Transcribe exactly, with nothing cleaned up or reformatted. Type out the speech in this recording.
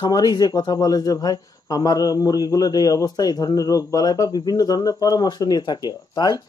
খামারই যে কথা বলে যে ভাই আমার মুরগিগুলোর এই অবস্থা, এই ধরনের রোগ বালাই বা বিভিন্ন ধরনের পরামর্শ নিয়ে থাকে। তাই।